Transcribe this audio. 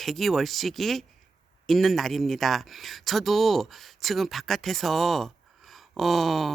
개기월식이 있는 날입니다. 저도 지금 바깥에서